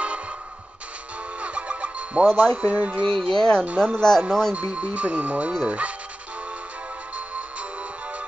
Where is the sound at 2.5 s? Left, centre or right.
Right.